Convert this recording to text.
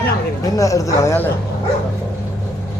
പിന്നെ എടുത്ത് കളയാല്ലേ?